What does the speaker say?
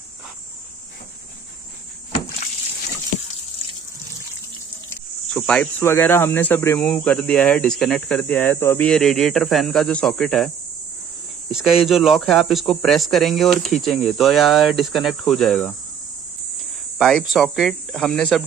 Pipes वगैरह हमने सब रिमूव कर दिया है, डिस्कनेक्ट कर दिया है। तो अभी ये रेडिएटर फैन का जो सॉकेट है, इसका ये जो लॉक है, आप इसको प्रेस करेंगे और खींचेंगे तो यह डिस्कनेक्ट हो जाएगा। पाइप सॉकेट हमने सब